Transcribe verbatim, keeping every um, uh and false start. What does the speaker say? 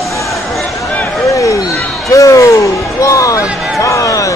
Three, two, one, time.